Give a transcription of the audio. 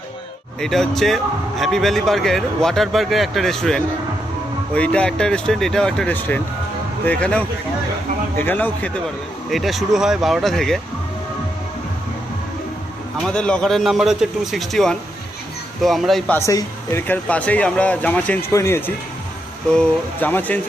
এটা হচ্ছে happy valley পার্কের ওয়াটার পার্কের একটা রেস্টুরেন্ট। ওইটা একটা রেস্টুরেন্ট, এটাও একটা রেস্টুরেন্ট। তো এখানেও খেতে পারবে। এটা শুরু হয় 12টা থেকে। আমাদের লকারের নাম্বার হচ্ছে 261। তো আমরা এই পাশেই, এর পাশেই আমরা জামা চেঞ্জ করে নিয়েছি। তো জামা চেঞ্জ।